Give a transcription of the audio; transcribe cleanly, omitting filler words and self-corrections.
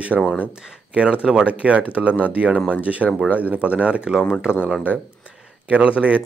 മഞ്ചേശ്വരമാണ്. കേരളത്തിലെ വടക്കേ അറ്റത്തുള്ള നദിയാണ് മഞ്ചേശ്വരം പുഴ. ഇതിന് 16 കിലോമീറ്റർ നീളമുണ്ട്. കേരളത്തിലെ